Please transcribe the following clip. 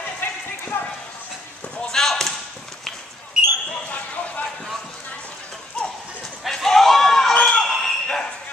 Ball's out.